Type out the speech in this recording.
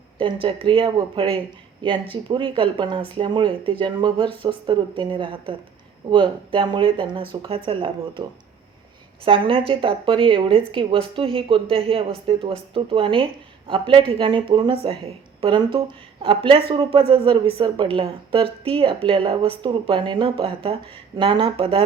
त्यांच्या क्रिया व फळे यांची पुरी कल्पना असल्यामुळे ते जन्मभर स्वस्थ वृत्तीने राहतात व त्यामुळे त्यांना सुखाचा लाभ होतो. सांगण्याचे तात्पर्य एवढेच की वस्तू ही कोणत्याही अवस्थेत वस्तुत्वाने आपल्या ठिकाणी पूर्णच आहे, परंतु आपल्या स्वरूपाचा जर विसर पडला तर ती आपल्याला वस्तुरूपाने न पाहता नाना पदार्थ.